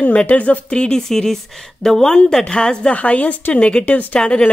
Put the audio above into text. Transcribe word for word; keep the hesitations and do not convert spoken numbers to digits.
Metals of three D series, the one that has the highest negative standard.